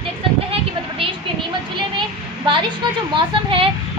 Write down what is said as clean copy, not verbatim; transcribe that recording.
देख सकते हैं कि मध्य प्रदेश के नीमच जिले में बारिश का जो मौसम है।